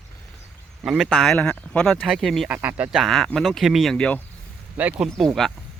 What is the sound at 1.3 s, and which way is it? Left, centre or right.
Speech, left.